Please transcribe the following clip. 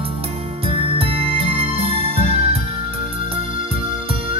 (no speech)